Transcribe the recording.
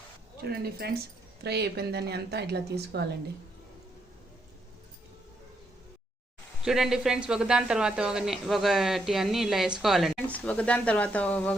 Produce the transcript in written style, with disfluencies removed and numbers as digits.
చూడండి friends, fry అయిపోయిందని అంతా ఇట్లా తీసుకోవాలండి. చూడండి ఫ్రెండ్స్, ఒకదాని తర్వాత ఒకటి అన్నీ ఇలా వేసుకోవాలండి. ఫ్రెండ్స్, ఒకదాని తర్వాత.